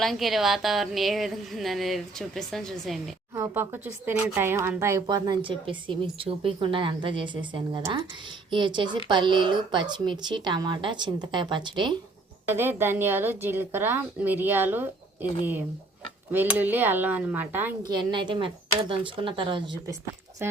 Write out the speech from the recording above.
పొలంకి వాతావరణం ఏ విధంగా ఉందనేది చూపిస్తాను, చూసేయండి. ఓ పక్క చూస్తేనే టైం అంతా అయిపోతుందని చెప్పేసి మీకు చూపించకుండా అంతా చేసేసాను కదా. ఇది వచ్చేసి పల్లీలు, పచ్చిమిర్చి, టమాటా, చింతకాయ పచ్చడి, అదే ధనియాలు, జీలకర్ర, మిరియాలు, ఇది వెల్లుల్లి, అల్లం అనమాట. ఇంక ఇవన్నీ అయితే మెత్తగా దంచుకున్న తర్వాత చూపిస్తాను.